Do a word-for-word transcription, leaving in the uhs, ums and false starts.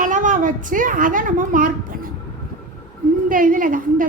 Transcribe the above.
அளவாக வச்சு அதை நம்ம மார்க் பண்ணணும். இந்த இதில் தான் இந்த.